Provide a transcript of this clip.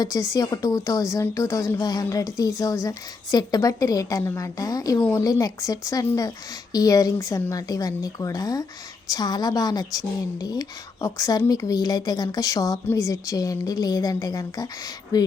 వచ్చేసి ఒక 2000, 2500, 3000 సెట్ బట్టి రేట్ అన్నమాట. ఇవి only neck sets and earrings అన్నమాట. ఇవన్నీ కూడా చాలా బాగా నచ్చినాయండి. ఒకసారి మీకు వీలైతే కనుక షాప్ని విజిట్ చేయండి, లేదంటే కనుక.